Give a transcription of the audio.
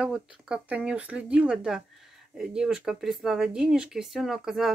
Вот как-то не уследила, да. Девушка прислала денежки, все, но оказалось,